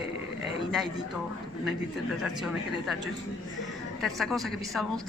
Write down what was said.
È inedito nell'interpretazione che ne dà Gesù. Terza cosa che mi stava molto